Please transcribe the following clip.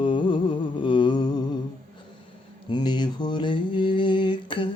నీవు లేక.